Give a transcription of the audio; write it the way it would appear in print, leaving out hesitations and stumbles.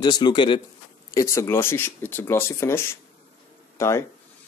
Just look at it. It's a glossy finish tie.